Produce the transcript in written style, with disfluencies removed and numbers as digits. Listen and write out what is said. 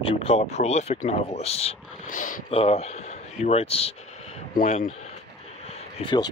You would call a prolific novelist. He writes when he feels